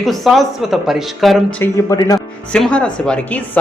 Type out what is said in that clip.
మీకు శాశ్వత పరిష్కారం చేయబడిన సింహరాశి వారికి.